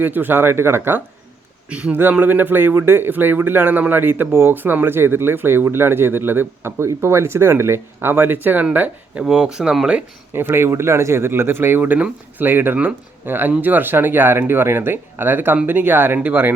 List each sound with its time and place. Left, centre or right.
0.0 s speech: right
1.7 s speech: right
2.0 s speech: right
9.2 s speech: centre
10.3 s speech: right